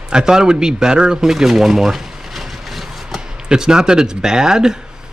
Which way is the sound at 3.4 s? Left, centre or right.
Centre.